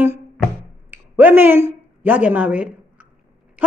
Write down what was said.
What you mean? Yuh get married?